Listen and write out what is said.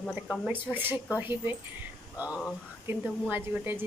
ମୋତେ କମେଣ୍ଟସ୍ ବକ୍ସରେ କହିବେ। କିନ୍ତୁ ମୁଁ ଆଜି ଗୋଟେ।